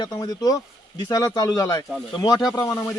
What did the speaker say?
शेतामध्ये तो दिसायला चालू झालाय. चालू आहे. तर मोठ्या प्रमाणामध्ये.